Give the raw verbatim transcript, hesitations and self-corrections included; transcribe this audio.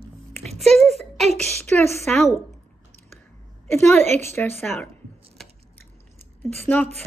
It says it's extra sour. It's not extra sour. It's not.